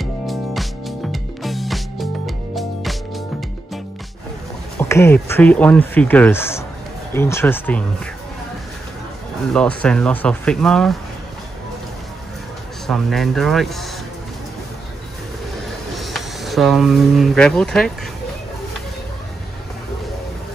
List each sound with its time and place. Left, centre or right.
0.0 s music: centre
4.7 s speech: centre
9.5 s speech: centre
12.8 s speech: centre
15.9 s speech: centre